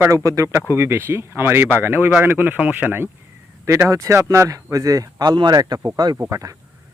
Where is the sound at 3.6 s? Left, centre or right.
Right.